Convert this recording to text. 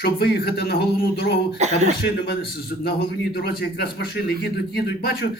Щоб виїхати на головну дорогу, там машини на головній дорозі якраз машини їдуть, їдуть. Бачу,